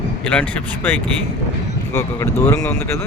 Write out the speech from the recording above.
ఇలాంటి షిప్స్ పైకి ఇంకొకటి దూరంగా ఉంది కదా.